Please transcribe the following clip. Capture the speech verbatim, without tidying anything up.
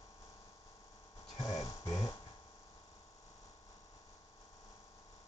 Tad bit.